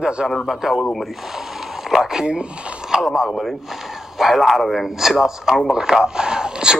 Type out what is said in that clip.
Kelmadaasaana Dhulbahantaha wada u mariyay, laakiin Alla ma aqbalin. Waxay la carareen sidaas anugu maqalka.